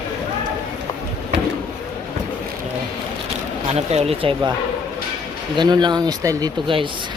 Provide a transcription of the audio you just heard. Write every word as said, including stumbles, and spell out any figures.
So, hanap tayo ulit sa iba. Ganun lang ang style dito, guys.